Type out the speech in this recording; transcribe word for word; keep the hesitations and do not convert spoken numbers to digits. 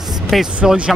Spesso, diciamo,